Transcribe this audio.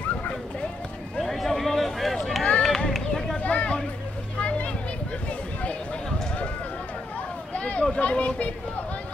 Hey, double O. Hey, take that plate, buddy. Let's go, double O.